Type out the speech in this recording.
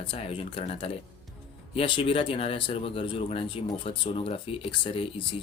आयोजन करण्यात आले. या शिबिरात येणाऱ्या सर्व गरजू रुग्णांची मोफत sonography, x ray, ECG.